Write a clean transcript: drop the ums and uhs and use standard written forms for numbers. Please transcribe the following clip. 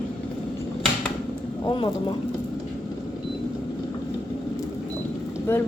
Olmadı mı? Böyle.